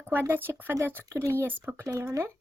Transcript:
Zakładacie kwadrat, który jest poklejony.